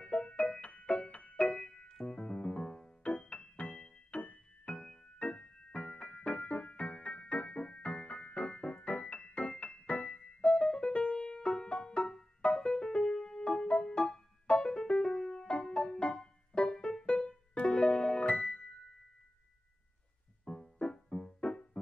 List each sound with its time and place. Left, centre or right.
0.0 s music: left
1.5 s music: left
3.1 s music: left
4.1 s music: left
4.6 s music: centre
20.6 s music: centre